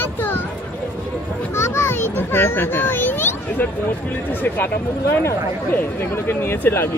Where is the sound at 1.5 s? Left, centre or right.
Left.